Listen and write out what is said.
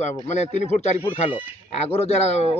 ମାନେ 3 foot 4 foot ଖାଲ। ଆଗରୁ ଯାହା।